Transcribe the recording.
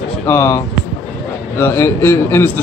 And it's the